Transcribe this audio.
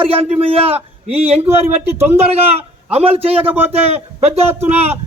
Guarantee మీద ఈ enquiry పెట్టి తొందరగా అమలు చేయకపోతే పెద్ద ఎత్తున.